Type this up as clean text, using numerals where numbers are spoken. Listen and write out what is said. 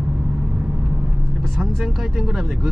やっぱ3000回転ぐらいまでグッ